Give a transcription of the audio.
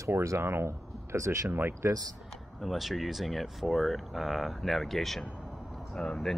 Horizontal position like this, unless you're using it for navigation. Then